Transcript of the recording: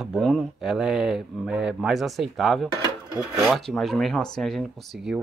Carbono, ela é mais aceitável o corte, mas mesmo assim a gente conseguiu.